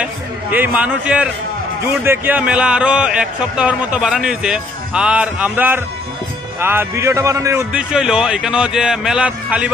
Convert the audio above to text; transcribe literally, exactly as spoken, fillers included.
এই মানুষের জোর দেখিয়া মেলা আরো এক সপ্তাহের মতো বাড়ানো হয়েছে। আর আমরার ভিডিওটা বানানোর উদ্দেশ্য হইলো এখানে যে মেলা খালি।